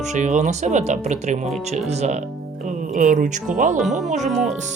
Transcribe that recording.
Його на себе та притримуючи за ручку валу, ми можемо.